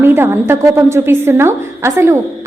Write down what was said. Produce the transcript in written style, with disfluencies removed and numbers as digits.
మీద అంత కోపం చూపిస్తున్నావు అసలు?